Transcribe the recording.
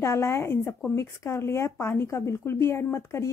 डाला है। इन सबको मिक्स कर लिया है। पानी का बिल्कुल भी ऐड मत करिए।